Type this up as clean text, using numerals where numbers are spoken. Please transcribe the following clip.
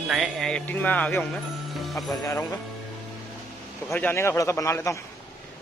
18 में आ गया हूँ मैं, अब घर जा रहा हूँ मैं। तो घर जाने का थोड़ा सा बना लेता हूँ।